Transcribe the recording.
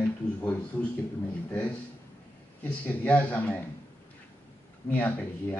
Τους βοηθούς και επιμελητές και σχεδιάζαμε μία απεργία.